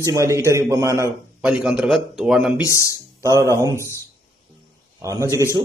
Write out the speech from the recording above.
चाहिँ मैले इटहरी उपमहानगरपालिका अन्तर्गत वार्ड नम्बर 20 तररा होम्स नजिकै छु।